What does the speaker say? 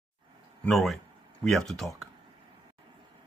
Norway, we have to talk.